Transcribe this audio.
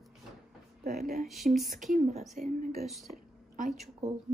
Böyle. Şimdi sıkayım biraz elime, göstereyim. Ay çok oldu.